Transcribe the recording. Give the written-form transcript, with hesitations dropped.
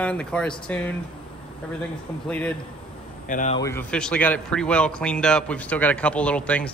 The car is tuned, everything's completed, and we've officially got it pretty well cleaned up. We've still got a couple little things.